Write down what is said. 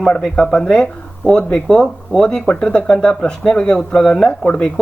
ಮಾಡಬೇಕಪ್ಪ ಅಂದರೆ ಓದಬೇಕು. ಓದಿ ಕೊಟ್ಟಿರ್ತಕ್ಕಂಥ ಪ್ರಶ್ನೆಗಳಿಗೆ ಉತ್ತರಗಳನ್ನು ಕೊಡಬೇಕು.